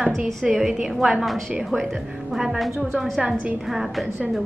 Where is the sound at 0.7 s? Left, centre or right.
Centre.